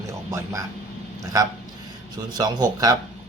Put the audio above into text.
นี่ออกบ่อยมากนะครับ 026 ครับ